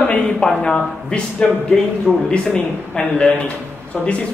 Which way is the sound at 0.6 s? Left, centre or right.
Centre.